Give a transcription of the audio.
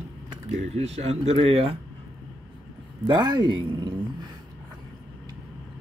This is Andrea dying.